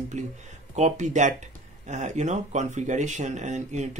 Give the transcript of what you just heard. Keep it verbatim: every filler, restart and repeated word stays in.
Simply copy that uh, you know configuration, and you need to